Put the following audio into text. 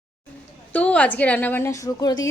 তো আজকে রান্নাবান্না শুরু করে।